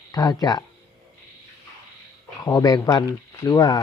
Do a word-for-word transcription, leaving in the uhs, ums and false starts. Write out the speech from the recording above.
ถ้าจะ ขอแบ่งปันหรือว่า